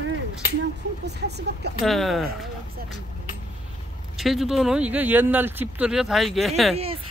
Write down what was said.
그냥 품고 살 수밖에 없는 거예요, 여기 사람들은. 제주도는 이게 옛날 집들이야 다 이게. 제주에.